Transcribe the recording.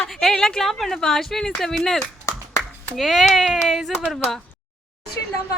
ஏய், எல்லாம் கிளாப் பண்ணுப்பா. Ashwin is the winner. ஏ, சூப்பர்ப்பா. அஸ்வின் தான்ப்பா.